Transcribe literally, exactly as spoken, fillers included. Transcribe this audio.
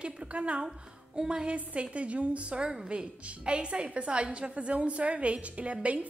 Aqui pro canal uma receita de um sorvete. É isso aí, pessoal, a gente vai fazer um sorvete, ele é bem